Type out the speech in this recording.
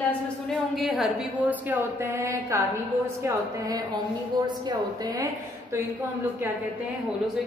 Class में सुने होंगे हर्बीवोर्स क्या होते हैं, कार्निवोर्स क्या होते हैं, ओमनीवोर्स क्या होते हैं। तो इनको हम लोग क्या कहते हैं, होलोजोइक।